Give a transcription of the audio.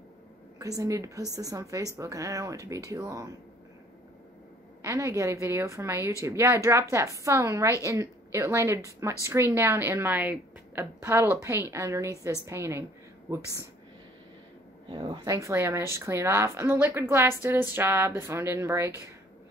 Because I need to post this on Facebook and I don't want it to be too long. And I get a video for my YouTube. Yeah, I dropped that phone right in. It landed my screen down in my a puddle of paint underneath this painting. Whoops. So thankfully I managed to clean it off. And the liquid glass did its job. The phone didn't break.